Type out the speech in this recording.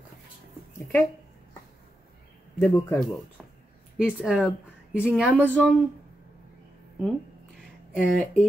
Okay? The book I wrote. It's in Amazon.